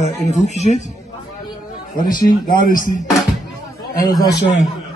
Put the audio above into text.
In het hoekje zit. Waar is hij? Daar is hij. En dat was.